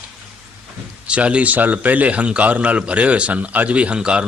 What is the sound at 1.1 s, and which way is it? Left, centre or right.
A man's voice, right.